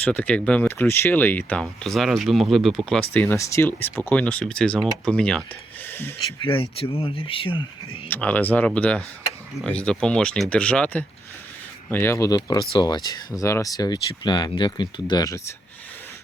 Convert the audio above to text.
Все-таки, якби ми відключили її там, то зараз би могли би покласти її на стіл і спокійно собі цей замок поміняти. Відчіпляється вон і все. Але зараз буде ось допоможник держати, а я буду працювати. Зараз його відчіпляємо, як він тут держиться.